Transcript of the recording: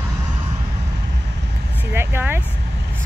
See that, guys?